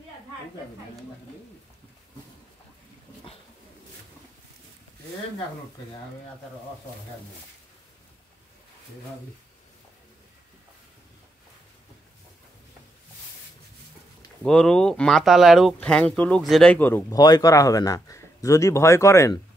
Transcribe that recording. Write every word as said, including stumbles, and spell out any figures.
গরু মাথা লাড়ুক, ঠ্যাং তুলুক, যেটাই করুক, ভয় করা হবে না। যদি ভয় করেন।